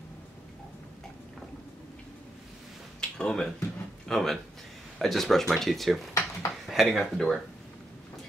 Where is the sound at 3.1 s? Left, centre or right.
Centre.